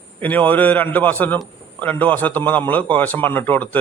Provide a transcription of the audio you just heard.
ഇനി ഒരു 2 മാസം എത്തുമ്പോൾ നമ്മൾ കുറേശ്ശെ മണ്ണിട്ട് കൊടുത്ത്.